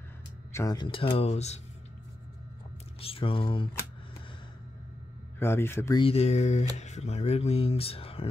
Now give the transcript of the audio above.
Jonathan Toews, Strome, Robbie Fabry there for my Red Wings.